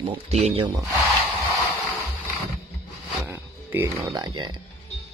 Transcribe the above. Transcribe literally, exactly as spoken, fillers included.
មកទាញយើងមកបាទទាញមកដាក់ចែ។